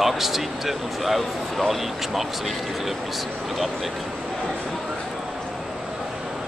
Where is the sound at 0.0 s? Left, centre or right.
Centre.